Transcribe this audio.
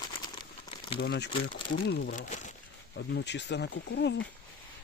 Доночку я кукурузу брав. Одну чисто на кукурузу.